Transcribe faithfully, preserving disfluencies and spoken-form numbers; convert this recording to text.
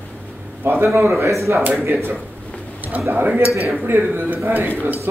பதினோரு வயசுல அரங்கேற்றம். அந்த அரங்கேற்றம் எப்படி இருந்ததுன்னா, it was.